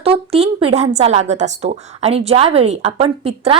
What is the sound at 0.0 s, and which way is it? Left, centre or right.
A woman's voice, right.